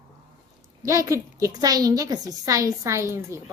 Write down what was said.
ยายคืออยากใส่หยังยายก็สิใส่ใส่จังซี่